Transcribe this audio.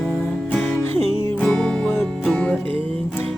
ให้รู้ว่าตัวเอง